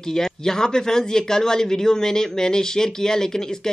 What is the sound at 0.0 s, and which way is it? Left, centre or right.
Speech, centre.